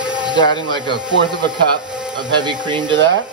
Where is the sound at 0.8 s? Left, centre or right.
Centre.